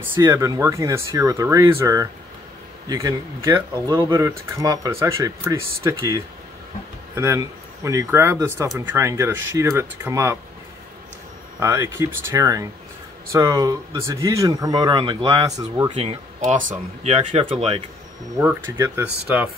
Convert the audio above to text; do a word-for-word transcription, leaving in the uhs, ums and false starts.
See, I've been working this here with a razor. You can get a little bit of it to come up, but it's actually pretty sticky. And then when you grab this stuff and try and get a sheet of it to come up, uh, it keeps tearing. So this adhesion promoter on the glass is working awesome. You actually have to like work to get this stuff.